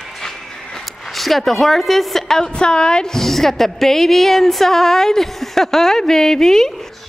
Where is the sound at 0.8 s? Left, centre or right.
Centre.